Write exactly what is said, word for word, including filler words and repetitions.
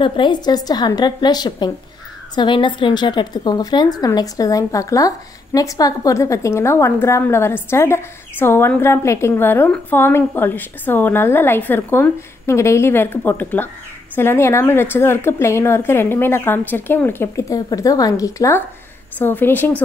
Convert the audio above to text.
Price just hundred plus shipping. So வேணா screenshot எடுத்துக்கோங்க friends. நம்ம நெக்ஸ்ட் டிசைன் பார்க்கலாம். நெக்ஸ்ட் பார்க்க போகிறது பார்த்தீங்கன்னா ஒன் கிராமில் வர stud. So one gram plating வரும், farming polish. So நல்ல லைஃப் இருக்கும், நீங்கள் டெய்லி வேர்க்கு போட்டுக்கலாம். ஸோ இதில் வந்து எனாமல் வச்சதும் இருக்குது, பிளெயினும் இருக்குது, ரெண்டுமே நான் காமிச்சிருக்கேன். உங்களுக்கு எப்படி தேவைப்படுதோ வாங்கிக்கலாம். So finishing.